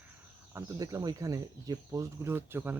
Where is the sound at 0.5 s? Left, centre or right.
Centre.